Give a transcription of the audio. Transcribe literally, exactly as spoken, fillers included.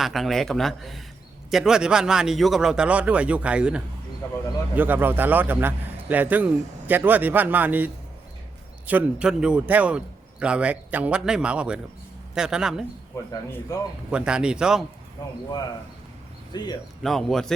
ครั้งแรกครับนะ เจ็ดว่าที่ผ่านมานี่อยู่กับเราตลอดด้วยอยู่ขายอื่นนะ อยู่กับเราตลอด อยู่กับเราตลอดครับนะและถึงเจ็ดว่าที่ผ่านมานี่ ชนชนอยู่แถวละแวกจังหวัดไหนหมาว่าเผื่อนครับแถวท่าน้ำนี่ ควรธานีซ่อง ควนธานีซ่อง น้องบัว เสีย น้องบัว